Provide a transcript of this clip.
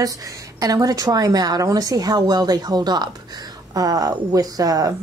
And I'm going to try them out. I want to see how well they hold up with